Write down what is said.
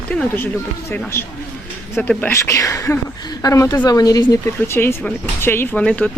Дитина дуже любить цей наш з АТБшки. Ароматизовані різні типи чаїв, вони тут.